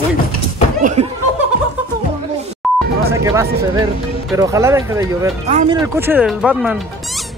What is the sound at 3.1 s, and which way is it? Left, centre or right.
Music, centre.